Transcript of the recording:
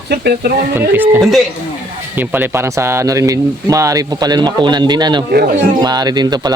Contest na. Hindi. Yung pala parang sa ano rin, maaari po pala makunan din ano. Maaari din to pala.